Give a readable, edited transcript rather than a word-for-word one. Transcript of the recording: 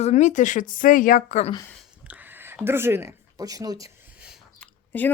Розумієте, що це як дружини почнуть.